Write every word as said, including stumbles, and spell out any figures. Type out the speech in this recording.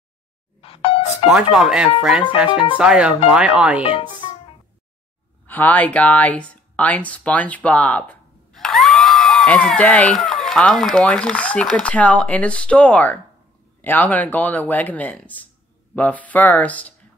SpongeBob and Friends has been sight of my audience. Hi guys, I'm SpongeBob. And today, I'm going to Secret Tell in the store. And I'm gonna go to Wegmans. But first,